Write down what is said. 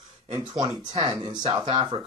in 2010 in South Africa.